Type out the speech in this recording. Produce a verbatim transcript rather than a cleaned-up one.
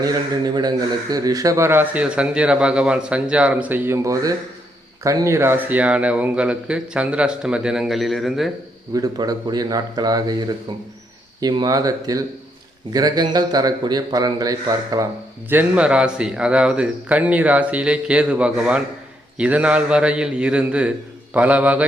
பனிரெண்டு நிமிடங்களுக்கு ரிஷப ராசியில் சந்திர பகவான் சஞ்சாரம் செய்யும் போது கன்னி ராசியான உங்களுக்கு சந்திராஷ்டம தினங்களிலிருந்து விடுபடக்கூடிய நாட்களாக இருக்கும். இம்மாதத்தில் கிரகங்கள் தரக்கூடிய பலன்களை பார்க்கலாம். ஜென்ம ராசி, அதாவது கன்னி ராசியிலே கேது பகவான் இதனால் வரையில் இருந்து பல வகை.